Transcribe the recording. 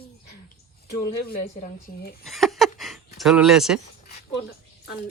Jhol he ulai ase rangching he. Jhol ulai ase?